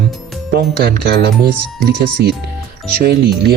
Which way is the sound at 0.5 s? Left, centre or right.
Right.